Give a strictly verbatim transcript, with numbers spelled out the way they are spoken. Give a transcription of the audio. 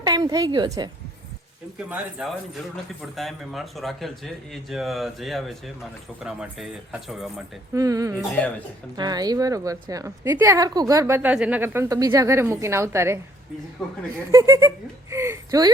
Time થઈ ગયો છે. કેમ કે મારે જવાની જરૂર નથી પડતા, એમ મેં માણસો રાખેલ છે, એ જ જઈ આવે છે મારા છોકરા માટે સાચવવા માટે. હમ એ જઈ આવે છે, સમજ્યા? હા, એ બરોબર છે. હા. રીતે હરખું ઘર બતાવજે, નકર તને તો બીજા ઘરે મૂકીને આવતા રે. બીજે કોકને ઘેર. જોયું?